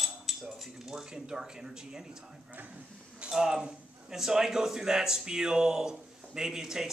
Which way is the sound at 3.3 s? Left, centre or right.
Centre.